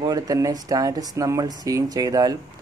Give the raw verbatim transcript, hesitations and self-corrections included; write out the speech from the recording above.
അതുപോലെ തന്നെ സ്റ്റാറ്റസ് നമ്മൾ സീൻ ചെയ്താൽ.